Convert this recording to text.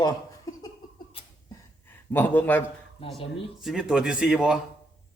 มาเบิ่งว่า น่าจะมี สิมีตัวที่สี่บ่